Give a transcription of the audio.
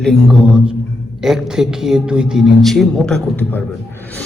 লিঙ্গ 1 থেকে 2-3 ইঞ্চি মোটা করতে পারবেন।